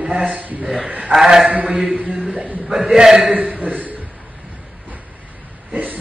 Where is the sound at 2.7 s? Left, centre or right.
Centre.